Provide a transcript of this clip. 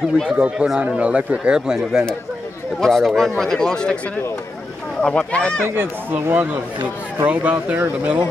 2 weeks ago put on an electric airplane event at the Prado What's the one where the glow sticks in it? On what pad? I think it's the one with the strobe out there in the middle.